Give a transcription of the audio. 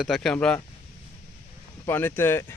তাকে আমরা পানিতে।